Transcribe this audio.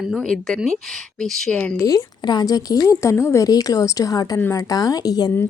నన్ను ఇద్దరిని విష్ చేయండి. రాజాకి తను very close to heart అనమాట. ఎంత.